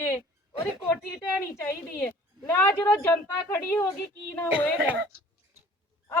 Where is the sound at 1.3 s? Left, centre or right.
Left.